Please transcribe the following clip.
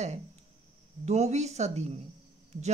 2वीं सदी में।